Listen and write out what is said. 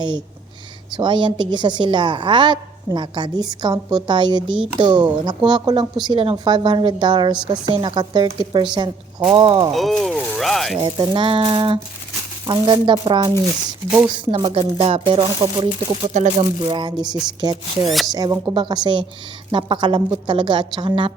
So ayan, tigisa sila at naka-discount po tayo dito. Nakuha ko lang po sila ng $500 kasi naka 30% off. Alright. So eto na. Ang ganda, promise. Both na maganda. Pero ang paborito ko po talagang brand is Skechers. Ewan ko ba kasi napakalambot talaga at saka.